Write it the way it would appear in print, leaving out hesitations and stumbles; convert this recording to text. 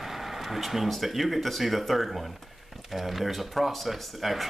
Which means that you get to see the third one. And there's a process that actually